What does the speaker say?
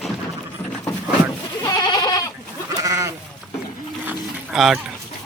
8, 8.